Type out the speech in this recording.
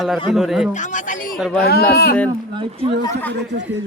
तिलोरे. तर बघितलं असेल. लाईटची व्यवस्था करायची स्टेज.